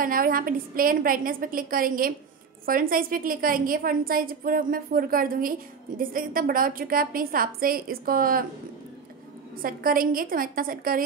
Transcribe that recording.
करना है और यहाँ पे display and brightness पे क्लिक करेंगे, फॉन्ट साइज़ पे क्लिक करेंगे। फॉन्ट साइज़ पूरा मैं फुल कर दूँगी, जैसे इतना बड़ा हो चुका है अपने हिसाब से इसको सेट करेंगे। तो मैं इतना सेट कर रही हूँ।